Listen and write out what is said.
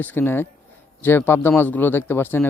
স্ক্রিনে যে পাবদা মাছগুলো দেখতে পাচ্ছেন।